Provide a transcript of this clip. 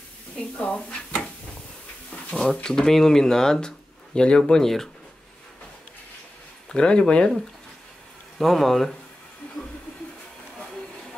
Tem copo. Ó, tudo bem iluminado. E ali é o banheiro. Grande o banheiro? Normal, né?